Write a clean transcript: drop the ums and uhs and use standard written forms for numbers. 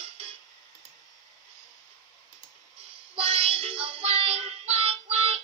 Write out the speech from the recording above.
Y O Y Y Y.